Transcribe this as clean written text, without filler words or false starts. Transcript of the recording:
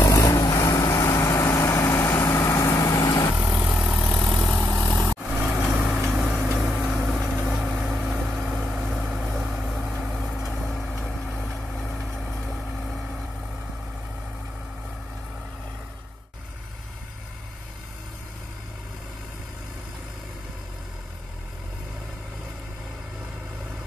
(no speech)